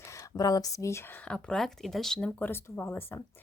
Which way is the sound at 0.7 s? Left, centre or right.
Left.